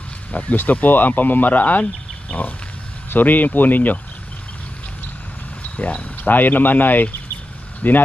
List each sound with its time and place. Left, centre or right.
0.3 s speech: left
3.1 s speech: left
5.8 s speech: left